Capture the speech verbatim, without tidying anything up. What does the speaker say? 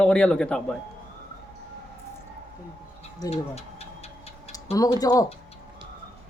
করিয়া লগে থাকবাই। ধন্যবাদ। মামা, কিছু কও।